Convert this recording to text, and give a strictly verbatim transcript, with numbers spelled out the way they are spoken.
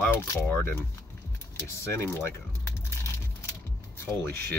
Wild card, and they sent him like a holy shit.